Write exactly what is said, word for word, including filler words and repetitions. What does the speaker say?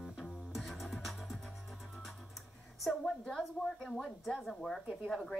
So what does work and what doesn't work if you have a great